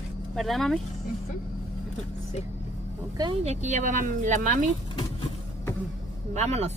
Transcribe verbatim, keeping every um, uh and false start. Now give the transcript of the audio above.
¿Verdad, mami? Uh-huh. Sí. Ok, y aquí ya va la mami. Vámonos.